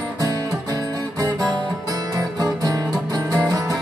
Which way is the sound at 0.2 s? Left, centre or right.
Right.